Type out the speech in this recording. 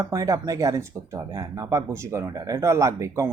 পানিটা আপনাকে অ্যারেঞ্জ করতে হবে। হ্যাঁ, নাপাক বশীকরণ এটা লাগবেই, কমন।